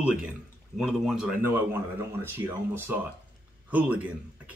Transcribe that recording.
Hooligan. One of the ones that I know I wanted. I don't want to cheat. I almost saw it. Hooligan.